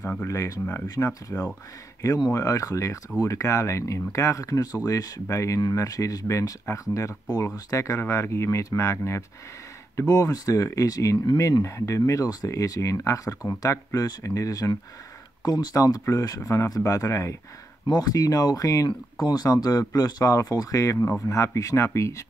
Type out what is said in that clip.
Van kunt lezen, maar u snapt het wel. Heel mooi uitgelicht hoe de K-lijn in elkaar geknutseld is bij een Mercedes-Benz 38-polige stekker waar ik hier mee te maken heb. De bovenste is in min, de middelste is in achtercontact plus en dit is een constante plus vanaf de batterij. Mocht hij nou geen constante plus 12 volt geven of een happy snappy,